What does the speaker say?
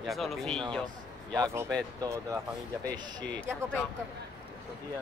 Solo figlio. Jacopetto della famiglia Pesci. Jacopetto. Sofia.